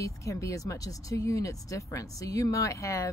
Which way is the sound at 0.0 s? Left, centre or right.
Left.